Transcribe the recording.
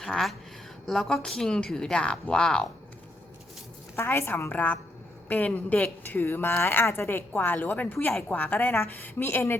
คะ แล้วก็ King ถือดาบ ว้าว ใต้สำรับเป็นเด็กถือไม้อาจจะเด็กกว่าหรือว่าเป็นผู้ใหญ่กว่าก็ได้นะ มี